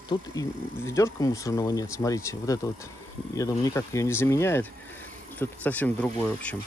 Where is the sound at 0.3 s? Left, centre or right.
Centre.